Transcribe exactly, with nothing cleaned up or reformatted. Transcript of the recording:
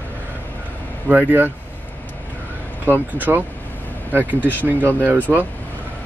Radio, climate control, air conditioning on there as well.